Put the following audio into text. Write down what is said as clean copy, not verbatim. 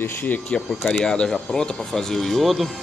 Deixei aqui a porcariada já pronta para fazer o iodo.